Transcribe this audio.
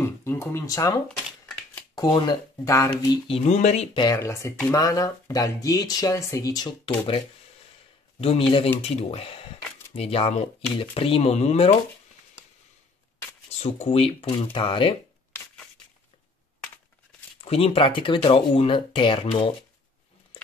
Incominciamo con darvi i numeri per la settimana dal 10 al 16 ottobre 2022. Vediamo il primo numero su cui puntare. Quindi in pratica vedrò un terno.